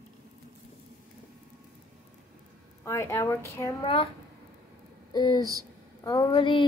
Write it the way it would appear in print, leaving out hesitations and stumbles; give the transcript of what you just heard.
Alright, our camera is already